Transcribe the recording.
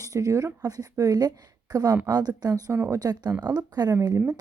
Karıştırıyorum. Hafif böyle kıvam aldıktan sonra ocaktan alıp karamelimi